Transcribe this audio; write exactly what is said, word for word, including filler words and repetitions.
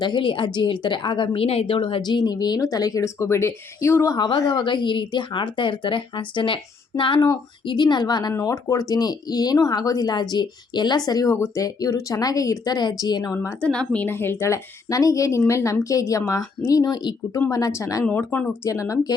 ಹೇಳಿ ಅಜ್ಜಿ ಹೇಳ್ತಾರೆ. ಆಗ ಮೀನಾ ಇದ್ದವಳು, ಅಜ್ಜಿ ನೀವೇನು ತಲೆ ಕೆಡಿಸ್ಕೋಬೇಡಿ, ಇವರು ಅವಾಗವಾಗ ಈ ರೀತಿ ಹಾಡ್ತಾ ಇರ್ತಾರೆ ಅಷ್ಟೇ, ನಾನು ಇದೀನಲ್ವಾ, ನಾನು ನೋಡ್ಕೊಳ್ತೀನಿ, ಏನೂ ಆಗೋದಿಲ್ಲ ಅಜ್ಜಿ, ಎಲ್ಲ ಸರಿ ಹೋಗುತ್ತೆ, ಇವರು ಚೆನ್ನಾಗೇ ಇರ್ತಾರೆ ಅಜ್ಜಿ ಅನ್ನೋ ಒಂದು ಮಾತನ್ನು ಮೀನಾ ಹೇಳ್ತಾಳೆ. ನನಗೆ ನಿನ್ನ ಮೇಲೆ ನಂಬಿಕೆ ಇದೆಯಮ್ಮ, ನೀನು ಈ ಕುಟುಂಬನ ಚೆನ್ನಾಗಿ ನೋಡ್ಕೊಂಡು ಹೋಗ್ತೀಯ ಅನ್ನೋ ನಂಬಿಕೆ.